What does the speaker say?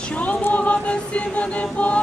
Що Бога без імене.